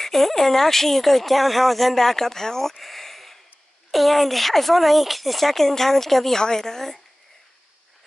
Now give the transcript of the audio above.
And actually you go downhill then back uphill. And I feel like the second time it's gonna be harder.